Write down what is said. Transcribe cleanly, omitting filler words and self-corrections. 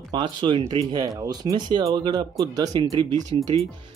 500 entry है, उसमें से अगर आपको 10 एंट्री 20 एंट्री।